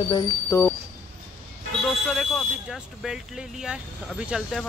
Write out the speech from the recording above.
तो दोस्तों देखो अभी जस्ट बेल्ट ले लिया है, अभी चलते हैं।